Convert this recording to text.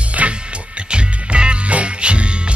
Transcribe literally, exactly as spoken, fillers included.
Paper and kick it with the O G.